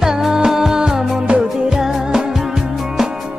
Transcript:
Mondo dera.